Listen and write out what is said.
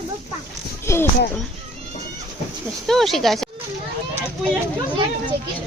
બસ તો શીખા.